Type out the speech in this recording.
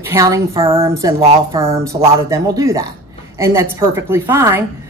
Accounting firms and law firms, a lot of them will do that. And that's perfectly fine.